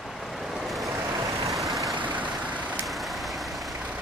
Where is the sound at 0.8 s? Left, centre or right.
Right.